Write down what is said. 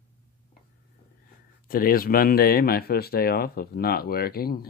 Today is Monday, my first day off of not working.